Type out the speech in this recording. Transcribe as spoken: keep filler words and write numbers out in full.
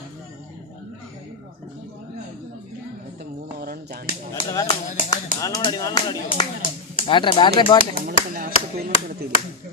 ആദ്യത്തെ മൂന്ന് ഓവറാണ് chance. Battery battery bat. നമ്മളിപ്പോൾ ലാസ്റ്റ് ടൂർണമെന്റ് നടത്തിയില്ലേ?